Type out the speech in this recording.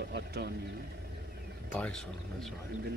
A ton, you know. Bison, that's right. And then.